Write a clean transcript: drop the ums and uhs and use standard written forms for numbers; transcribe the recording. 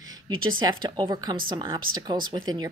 You just have to overcome some obstacles within your